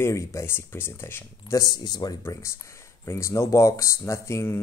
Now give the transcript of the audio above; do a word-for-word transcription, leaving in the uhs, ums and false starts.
Very basic presentation. This is what it brings. Brings no box, nothing.